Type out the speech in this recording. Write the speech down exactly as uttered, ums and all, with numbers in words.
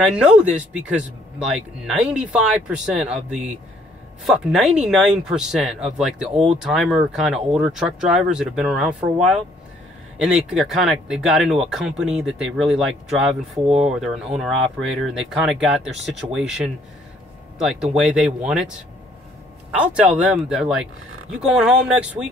I know this because like ninety-five percent of the, fuck, ninety-nine percent of like the old timer kind of older truck drivers that have been around for a while, and they, they're kind of, they've got into a company that they really like driving for, or they're an owner operator, and they've kind of got their situation like the way they want it. I'll tell them, they're like, you going home next week?